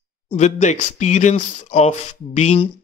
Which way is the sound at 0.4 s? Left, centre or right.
Left.